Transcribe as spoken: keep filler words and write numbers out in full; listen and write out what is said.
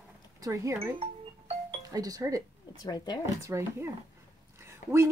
It's right here, right? I just heard it. It's right there. It's right here. We